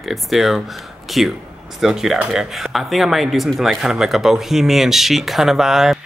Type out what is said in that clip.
It's still cute. Still cute out here. I think I might do something like kind of like a bohemian chic kind of vibe.